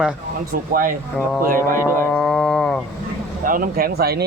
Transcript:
มันสุกไวแล้วเปื่อยไวด้วย เอาน้ำแข็งใส่นี่